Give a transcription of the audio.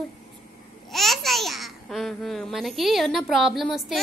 ఆహా, మనకి ఏమన్నా ప్రాబ్లం వస్తే.